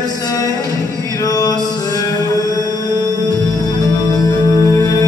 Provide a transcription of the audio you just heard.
Seiro.